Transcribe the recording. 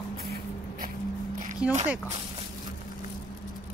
気のせいか。